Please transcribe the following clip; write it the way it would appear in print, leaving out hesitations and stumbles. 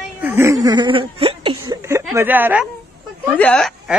मजा आ रहा है, मजा आ रहा है।